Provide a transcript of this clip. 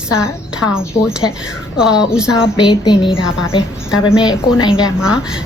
ထောင်ဖို့ထက်ဦးစားပေးတင်နေတာပါပဲ။ဒါပေမဲ့ကိုယ့်နိုင်ငံမှာ